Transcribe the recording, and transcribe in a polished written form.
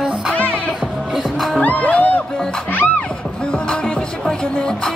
이제 날. 누군 우리 다시 발견했지.